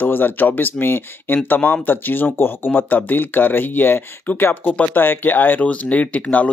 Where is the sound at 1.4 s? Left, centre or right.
Left.